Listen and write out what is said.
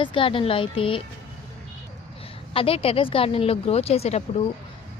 గార్డెన్లో అయితే అదే టెర్రస్ గార్డెన్లో గ్రో చేసేటప్పుడు.